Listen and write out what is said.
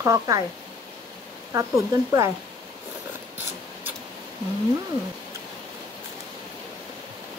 คอไก่ เราตุ๋นจนเปื่อย